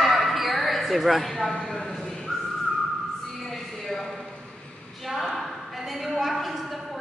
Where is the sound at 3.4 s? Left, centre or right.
Centre.